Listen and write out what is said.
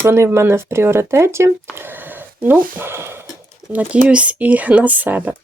Вони в мене в пріоритеті. Ну, надіюсь, і на себе.